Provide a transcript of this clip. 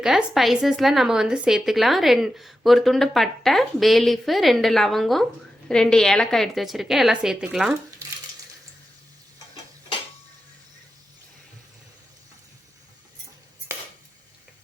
ஸ்பைசஸ்லாம் நம்ம வந்து சேர்த்துக்கலாம். ஒரு துண்டு பட்டை, பேலீஃபு, 2 லவங்கம், 2 ஏலக்காய் எடுத்து வச்சுருக்கேன். எல்லாம் சேர்த்துக்கலாம்.